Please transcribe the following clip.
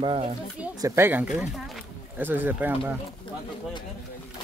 Va. Se pegan, ¿qué? Eso sí se pegan, va.